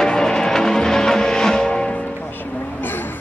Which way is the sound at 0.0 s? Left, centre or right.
Centre.